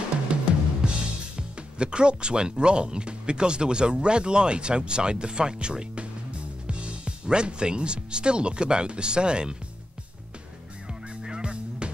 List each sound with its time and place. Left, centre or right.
0.3 s drum: right
0.8 s speech: right
11.2 s honk: right